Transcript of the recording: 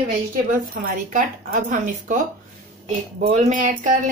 Vegetables हमारी cut. अब हम इसको एक बोल में ऐड कर लें।